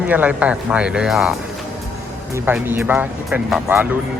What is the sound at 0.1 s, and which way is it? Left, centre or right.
Speech, centre.